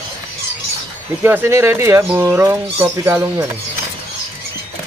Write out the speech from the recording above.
Di kios ini ready ya burung kopi kalungnya nih.